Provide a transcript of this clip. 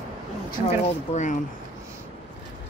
I'll try all the brown.